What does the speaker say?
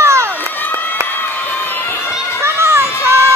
Come on, Tom!